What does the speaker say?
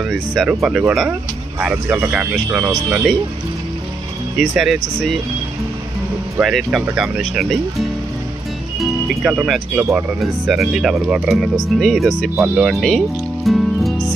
ఇస్తారు. పళ్ళు కూడా ఆరెంజ్ కలర్ కాంబినేషన్లోనే వస్తుందండి. ఈ శారీ వచ్చేసి violet colour combination అండి. పింక్ కలర్ మ్యాచింగ్లో బార్డర్ అనేది ఇస్తారండి. డబల్ బార్డర్ అనేది వస్తుంది. ఇది వచ్చి పళ్ళు అండి.